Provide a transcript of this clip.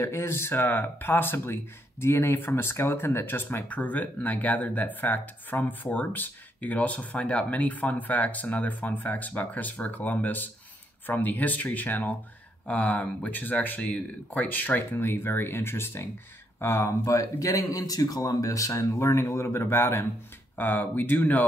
There is possibly DNA from a skeleton that just might prove it, and I gathered that fact from Forbes. You could also find out many fun facts and other fun facts about Christopher Columbus from the History Channel, which is actually quite strikingly very interesting. But getting into Columbus and learning a little bit about him, we do know